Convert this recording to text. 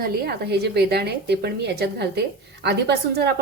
झाली. आता हे जे बेदाणे ते पण मी याच्यात घालते. आधीपासून जर आपण